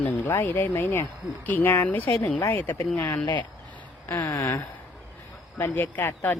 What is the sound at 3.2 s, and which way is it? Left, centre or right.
Speech, left.